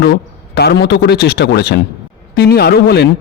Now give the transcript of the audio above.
তার মতো করে চেষ্টা করেছেন। তিনি আরও বলেন,